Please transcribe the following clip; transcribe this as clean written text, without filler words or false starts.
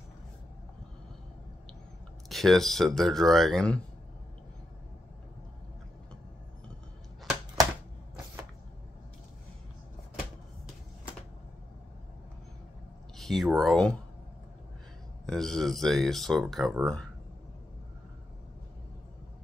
Kiss the Dragon. Hero. This is a slipcover.